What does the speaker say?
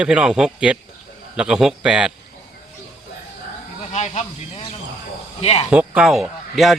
พี่น้อง 67 แล้วก็ 68 69 เดี๋ยว